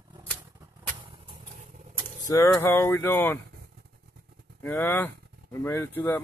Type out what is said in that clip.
Sarah, how are we doing? Yeah, we made it through that.